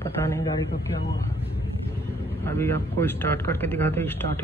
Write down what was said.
पता नहीं गाड़ी को क्या हुआ। अभी आपको स्टार्ट करके दिखाते हैं, स्टार्ट।